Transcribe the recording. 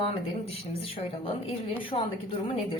Devam edelim. Dişimizi şöyle alalım. Eril'in şu andaki durumu nedir?